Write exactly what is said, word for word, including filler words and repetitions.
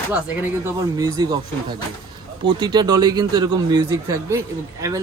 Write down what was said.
Plus এখানে কিন্তু আবার মিউজিক অপশন থাকবে। প্রতিটা ডলে কিন্তু এরকম মিউজিক থাকবে এবং।